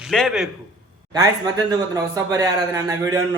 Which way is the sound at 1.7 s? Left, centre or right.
Centre.